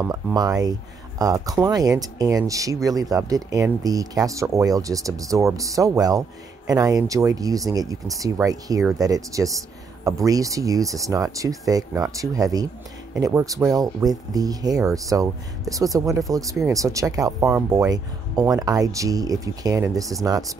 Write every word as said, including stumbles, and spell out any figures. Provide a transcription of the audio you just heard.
My uh, client, and she really loved it, and the castor oil just absorbed so well, and I enjoyed using it. You can see right here that it's just a breeze to use. It's not too thick, not too heavy, and it works well with the hair. So this was a wonderful experience. So check out Farm Boy on I G if you can, and this is not